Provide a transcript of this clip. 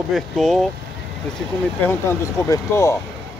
Cobertor. Vocês ficam me perguntando dos cobertor, ó.